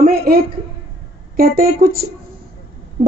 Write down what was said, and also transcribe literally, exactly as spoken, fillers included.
हमें एक कहते हैं कुछ।